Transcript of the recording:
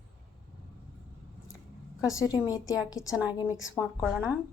ಕಸೂರಿ ಮೇಥಿ ಹಾಕಿ ಚೆನ್ನಾಗಿ ಮಿಕ್ಸ್ ಮಾಡ್ಕೊಳ್ಳೋಣ.